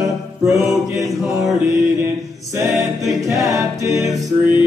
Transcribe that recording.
Brokenhearted and set the captives free.